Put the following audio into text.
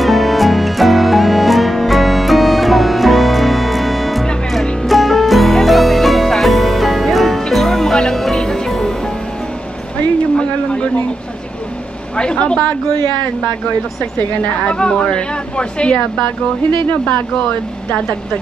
Siguro mga langgonisa siguro. Ayun yung mga langgonisa. Ayaw Ah, bago yan. Bago. It looks like they're gonna add more. Ano yan, for sale. Yeah, bago. Hindi na bago. Dadagdag.